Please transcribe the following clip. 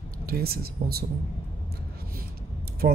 This is also for.